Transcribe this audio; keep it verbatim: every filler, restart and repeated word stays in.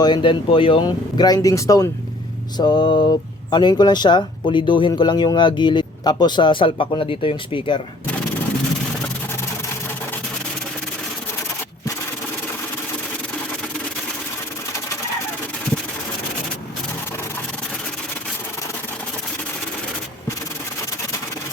And then po yung grinding stone. So, anuin ko lang siya, puliduhin ko lang yung uh, gilid. Tapos uh, salpak ko na dito yung speaker.